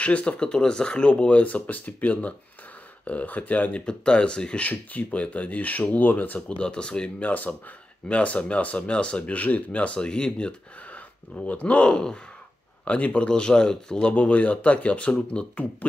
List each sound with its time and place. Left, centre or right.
0.0 s speech: left
3.8 s speech: centre
4.6 s speech: left
6.6 s speech: centre
11.4 s speech: left